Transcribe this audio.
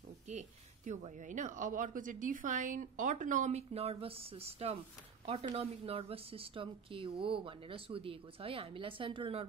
Okay, त्यो भयो, होइन? अब अर्को चाहिँ define autonomic nervous system. Autonomic nervous system के हो भनेर सोधिएको छ है हामीलाई। Central nervous.